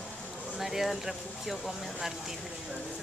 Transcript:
María del Refugio Gómez Martínez.